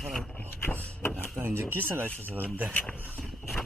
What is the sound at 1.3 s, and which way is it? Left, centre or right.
Speech, right.